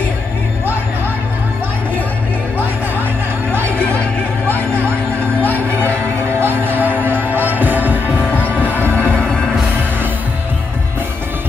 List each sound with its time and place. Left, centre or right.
6.4 s music: right